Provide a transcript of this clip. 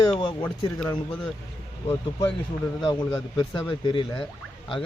உடச்சிருக்கிறாங்க போது ஒரு துப்பாக்கி சூடு இருந்தால் அவங்களுக்கு அது பெருசாகவே தெரியல. ஆக.